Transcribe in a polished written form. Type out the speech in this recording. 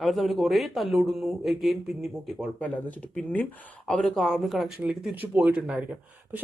അവർ തമ്മിൽ കുറേ തല്ലുകൂടുന്നു. എഗെയിൻ പിന്നെയും ഓക്കെ കുഴപ്പമില്ല എന്ന് വെച്ചിട്ട് പിന്നെയും അവർ കാർമിക് കണക്ഷനിലേക്ക് തിരിച്ചു പോയിട്ടുണ്ടായിരിക്കാം. പക്ഷെ.